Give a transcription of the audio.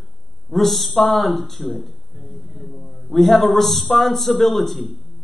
respond to it. We have a responsibility.